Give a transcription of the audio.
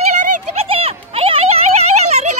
Lari, cepat ayo. Ayo, ayo, ayo, ayo, lari.